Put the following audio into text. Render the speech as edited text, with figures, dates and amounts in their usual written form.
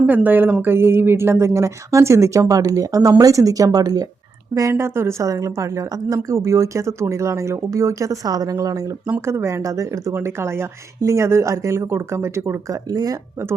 എന്തായാലും നമുക്ക് ഈ വീട്ടിലെന്തെങ്ങനെ അങ്ങനെ ചിന്തിക്കാൻ പാടില്ല. അത് നമ്മളെ ചിന്തിക്കാൻ പാടില്ല. വേണ്ടാത്ത ഒരു സാധനങ്ങളും പാടില്ല. അത് നമുക്ക് ഉപയോഗിക്കാത്ത തുണികളാണെങ്കിലും ഉപയോഗിക്കാത്ത സാധനങ്ങളാണെങ്കിലും നമുക്കത് വേണ്ട, അത് എടുത്തുകൊണ്ട് കളയുക. ഇല്ലെങ്കിൽ അത് ആർക്കെങ്കിലും കൊടുക്കാൻ പറ്റി കൊടുക്കുക. ഇല്ലെങ്കിൽ.